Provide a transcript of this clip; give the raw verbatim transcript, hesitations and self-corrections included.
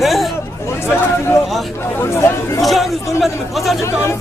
Kucağınız dönmedi mi? Pazarcıkta alıp.